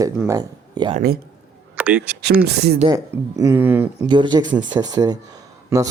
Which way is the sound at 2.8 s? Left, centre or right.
Centre.